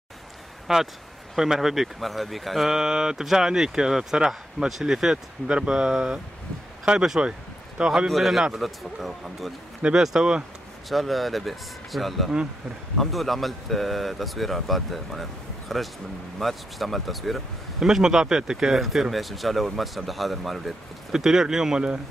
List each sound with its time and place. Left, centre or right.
0.7 s speech: centre
8.1 s speech: centre
10.9 s speech: centre
17.8 s speech: centre